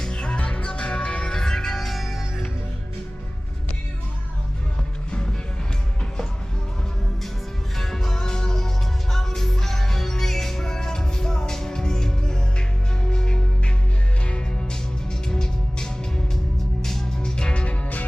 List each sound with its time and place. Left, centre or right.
0.1 s music: left
0.3 s music: left; by 2.2 s centre
7.8 s music: centre
17.2 s music: left